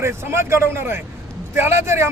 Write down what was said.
आहे, समाज घडवणार आहे, त्याला जर या